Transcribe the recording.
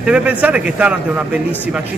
Deve pensare che Taranto è una bellissima città.